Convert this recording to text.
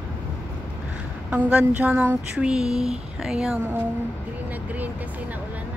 Ang ganda ng tree. Ayan, oh. Green na green kasi naulan.